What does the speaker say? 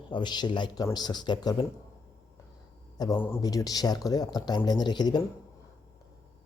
অবশ্যই like, comment, subscribe করবেন এবং ভিডিওটি শেয়ার করে আপনার টাইমলাইনে রেখে দিবেন।